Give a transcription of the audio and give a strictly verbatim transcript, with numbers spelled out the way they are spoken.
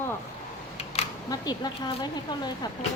มาติดราคาไว้ให้เขาเลยค่ะเพราะ